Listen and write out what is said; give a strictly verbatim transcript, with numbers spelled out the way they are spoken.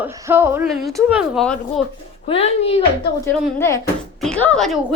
저 원래 유튜브에서 봐가지고 고양이가 있다고 들었는데 비가 와가지고.